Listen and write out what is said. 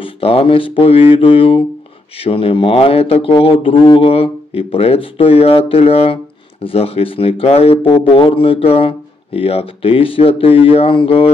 Устами сповідую, що немає такого друга і предстоятеля, захисника і поборника, як ти, святий Янго.